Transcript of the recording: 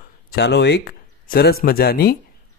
ચાલો એક સરસ મજાની.